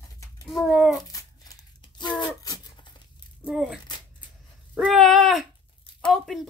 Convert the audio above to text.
Open.